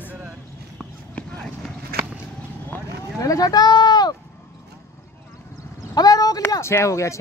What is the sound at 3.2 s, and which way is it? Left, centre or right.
Speech, left.